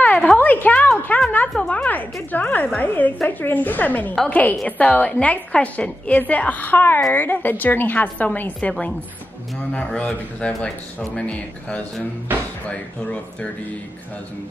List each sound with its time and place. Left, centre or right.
0.0 s a sound: centre
1.6 s a woman's voice: centre
9.9 s speech: centre